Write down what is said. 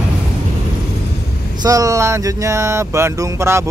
Selanjutnya Bandung Prabu.